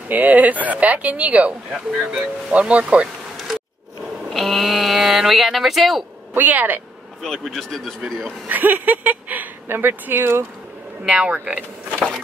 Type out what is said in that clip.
Yes. Yeah. Back in you go. Yeah, very big. One more cord. And we got number 2. We got it. I feel like we just did this video. Number 2. Now we're good.